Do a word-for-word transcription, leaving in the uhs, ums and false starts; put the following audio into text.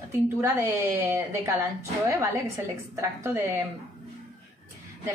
Tintura de, de calanchoe, ¿vale? Que es el extracto de, de